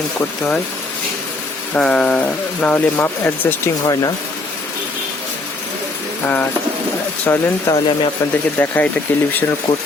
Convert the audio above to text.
করতে হয়, না হলে মাপ অ্যাডজাস্টিং হয় না। আর চলেন তাহলে আমি আপনাদেরকে দেখাই এটা ক্যালিব্রেশন।